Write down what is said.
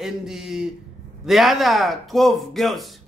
And the other 12 girls.